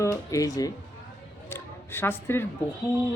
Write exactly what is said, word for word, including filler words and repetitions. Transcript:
এই যে শাস্ত্রের বহু।